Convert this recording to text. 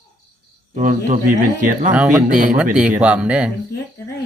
ตัวพีเป็นเจ็ดลอง เอามันตี ปีนดู มันตีความเด้ เป็นเจ็ดก็ได้